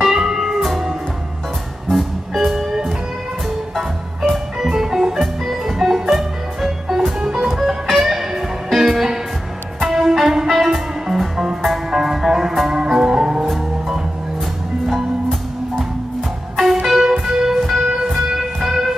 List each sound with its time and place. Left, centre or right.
0.0 s music: centre
1.9 s music: centre
3.7 s music: centre
7.2 s music: centre
7.8 s music: centre
16.8 s music: centre